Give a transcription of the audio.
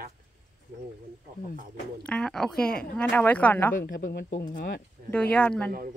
โอ้โห มันออกขาวๆ มนๆ อ่ะ โอเค งั้นเอาไว้ก่อนเนาะ ถ้าเบิ่งมันปรุงเนาะ ดูยอดมัน รอ